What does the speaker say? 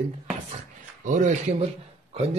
Хасах. Өөрөөр хэлэх юм бол.